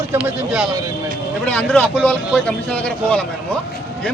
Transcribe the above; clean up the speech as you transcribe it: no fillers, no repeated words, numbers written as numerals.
ఏం చేయాలి? ఇప్పుడు అందరూ అప్పుల వాళ్ళకి పోయి కమిషనర్ దగ్గర పోవాలా మేము? ఏం?